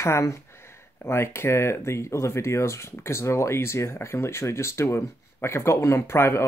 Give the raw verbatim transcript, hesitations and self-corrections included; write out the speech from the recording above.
Pan like uh, the other videos, because they're a lot easier. I can literally just do them. Like I've got one on private.